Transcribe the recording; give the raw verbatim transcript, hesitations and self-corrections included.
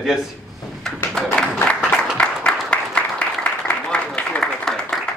Djeci. Evo. Mladi na svijet.